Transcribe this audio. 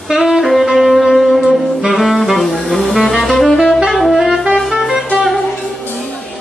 (no speech)